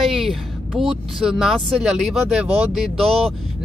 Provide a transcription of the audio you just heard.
Put naselja Livade vodi do